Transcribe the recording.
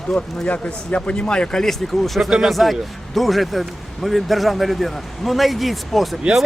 Ну якось, я розумію, Колєснікову щось Прокоментую. нав'язати, дуже, ну він державна людина. Ну знайдіть спосіб. Я